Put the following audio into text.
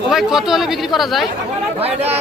ও ভাই, কত হলে বিক্রি করা যায়?